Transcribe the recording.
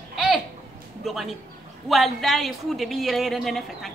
Dɔgɔnin, walayi fu de bɛ yɛrɛ yɛrɛ nɛnɛ fɛ tan.